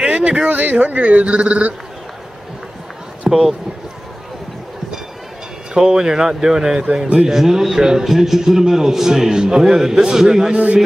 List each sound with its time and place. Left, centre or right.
0.0 s a sound: right
0.5 s speech: right
3.3 s speech: centre
5.9 s a man's voice: centre
8.0 s a man's voice: centre